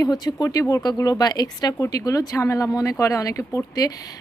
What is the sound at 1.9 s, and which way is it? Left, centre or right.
A woman's voice, left.